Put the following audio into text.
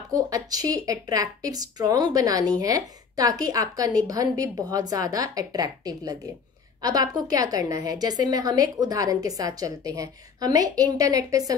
आपको अच्छी, attractive, strong बनानी है ताकि आपका निबंध भी बहुत ज़्यादा अट्रैक्टिव लगे। अब आपको क्या करना है, जैसे हम एक उदाहरण के साथ चलते हैं। हमें इंटरनेट पे।